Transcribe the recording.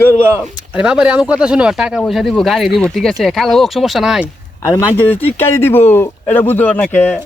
করবো? আরে বাবা রে, আমার কথা শোনো, টাকা পয়সা দিব, গাড়ি দিব, ঠিক আছে, কালা হোক সমস্যা নাই। আরে মানুষ টিকারি দিব, এটা বুঝো না কে?